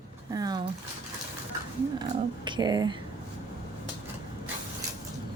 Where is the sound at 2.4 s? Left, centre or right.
Centre.